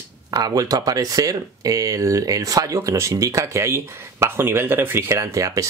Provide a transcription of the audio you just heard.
Ha vuelto a aparecer el fallo que nos indica que hay bajo nivel de refrigerante, a pesar